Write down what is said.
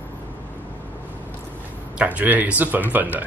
感觉也是粉粉的。